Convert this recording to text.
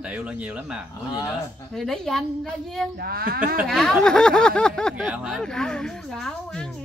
Triệu là nhiều lắm mà, mua gì nữa? Thì để dành ra viên. Đó. Gạo. Gạo hả? Gạo là mua gạo ăn.